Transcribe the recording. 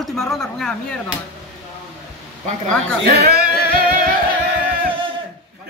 Última ronda con esa mierda, man. Franca.